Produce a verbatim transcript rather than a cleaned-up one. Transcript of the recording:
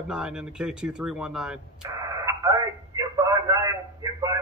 Nine in the K two three one nine. All right, you're five nine, you're five.